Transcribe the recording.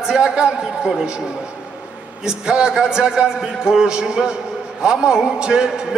Քաղաքացիական դիրքորոշումը։ Իսկ քաղաքացիական դիրքորոշումը համահունչ է։